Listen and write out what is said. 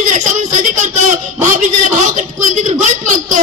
रक्षाबंधन साजरी करतो, भाऊबीजेला भाव कोणती तरी गोष्ट मागतो.